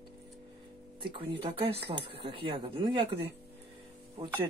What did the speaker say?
Тыква не такая сладкая, как ягоды. Ну, ягоды, получается.